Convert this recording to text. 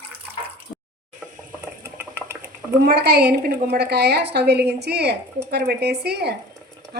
గుమ్మడికాయ, ఎనిపిన గుమ్మడికాయ స్టవ్ వెలిగించి కుక్కర్ పెట్టేసి.